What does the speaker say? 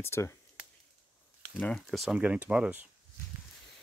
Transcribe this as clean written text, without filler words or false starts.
To, you know, because I'm getting tomatoes.